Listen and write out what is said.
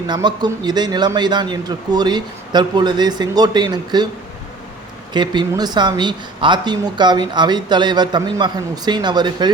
நமக்கும் இதே நிலைமைதான் என்று கூறி தற்பொழுது செங்கோட்டையனுக்கு KP Munusamy, அதிமுகவின் அவைத்தலைவர் தமிழ்மகன் உசேன் அவர்கள்.